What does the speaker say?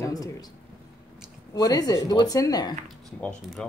Downstairs. What is it? What's in there? Some awesome.